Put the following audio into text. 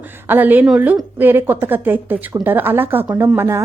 అలా లేని వాళ్ళు వేరే కొత్త కత్తి అయితే తెచ్చుకుంటారు. అలా కాకుండా మన